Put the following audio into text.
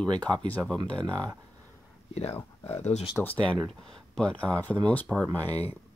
Blu-ray copies of them, then those are still standard. But for the most part, my